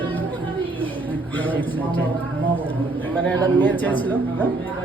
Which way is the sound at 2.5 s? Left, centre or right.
Centre.